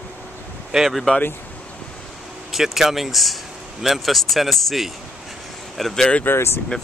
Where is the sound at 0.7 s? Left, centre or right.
Centre.